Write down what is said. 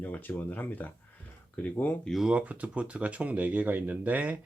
입력을 지원을 합니다. 그리고 UART 포트가 총 4개가 있는데